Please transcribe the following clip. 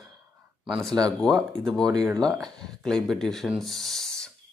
മനസ്സിലാക്കുക. ഇതുപോലെയുള്ള claim petitions.